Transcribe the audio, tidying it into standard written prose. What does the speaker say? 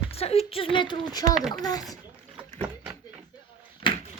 Sen 300 metre uçağa dön. Evet.